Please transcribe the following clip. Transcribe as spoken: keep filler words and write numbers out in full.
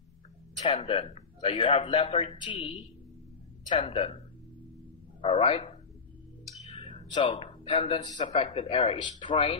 Tendon. So you have letter T, tendon. All right? So tendons is affected area. Sprain.